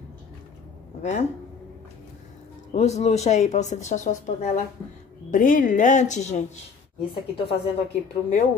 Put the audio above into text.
Tá vendo? Os luxos aí, pra você deixar suas panelas brilhantes, gente. Isso aqui tô fazendo aqui pro meu